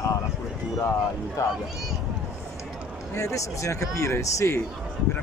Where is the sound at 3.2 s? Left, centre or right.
Left.